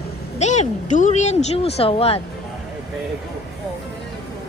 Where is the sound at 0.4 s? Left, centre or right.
Left.